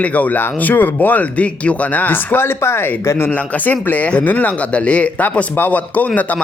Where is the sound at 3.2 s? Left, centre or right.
Left.